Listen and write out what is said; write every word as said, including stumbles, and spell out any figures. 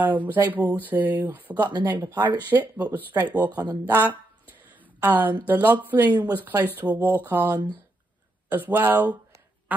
Um, was able to, I've forgotten the name of the pirate ship, but was straight walk on on that. Um, the log flume was close to a walk on as well.